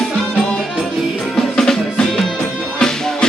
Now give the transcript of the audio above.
สาวน้อยคนนี้